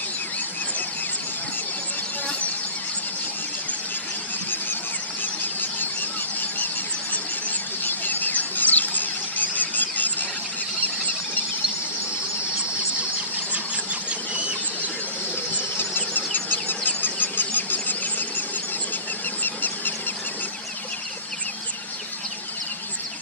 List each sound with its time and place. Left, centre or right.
5.2 s squeal: left
7.4 s squeal: left
15.8 s insect: left
19.4 s a sound: left